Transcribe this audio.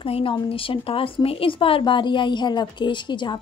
वहीं nomination task में इस बार बारी आई है लवकेश की, जहां।